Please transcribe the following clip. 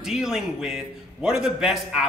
Dealing with what are the best